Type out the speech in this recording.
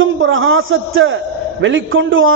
பிரகாசத்தை வெளிக்கொண்டு.